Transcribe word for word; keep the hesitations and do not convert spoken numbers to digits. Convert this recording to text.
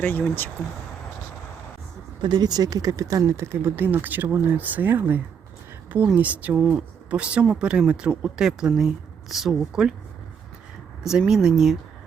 Райончику. Подивіться, який капітальний такий будинок з червоної цегли. Повністю по всьому периметру утеплений цоколь, замінені.